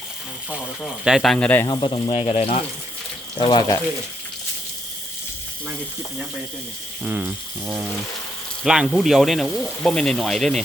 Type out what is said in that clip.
นั่งเฝ้าแล้วก็ จ่ายตังค์ก็ได้เฮาบ่ต้องเมื่อยก็ได้เนาะ แต่ว่าก็ นั่งเฮ็ดคลิปเนี้ยไปเส้นนี่ โอ้ ล้างผู้เดียวเนี่ยนะ โอ้ บ่แม่นน้อยๆเด้นี่